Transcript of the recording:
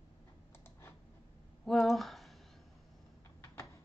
Well.